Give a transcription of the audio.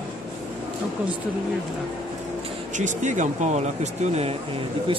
Non costruirla. Ci spiega un po' la questione di questi